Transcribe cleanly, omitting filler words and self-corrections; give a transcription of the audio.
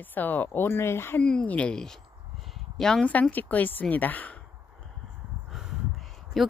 그래서 오늘 한 일 영상 찍고 있습니다.